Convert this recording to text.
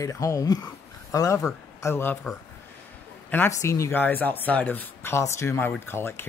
At home. I love her. I love her. And I've seen you guys outside of costume. I would call it.